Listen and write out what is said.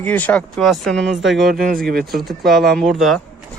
Giriş aktivasyonumuzda gördüğünüz gibi tırtıklı alan burada.